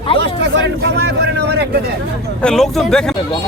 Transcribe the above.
10টা করেন, কমায় করেন, আমার একটা দেন। লোকজন দেখেন।